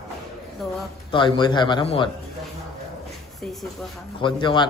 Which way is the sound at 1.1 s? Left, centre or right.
Centre.